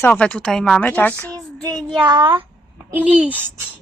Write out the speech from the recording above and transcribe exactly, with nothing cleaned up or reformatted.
Sowę tutaj mamy, tak? Pierwszy jest dynia i liść.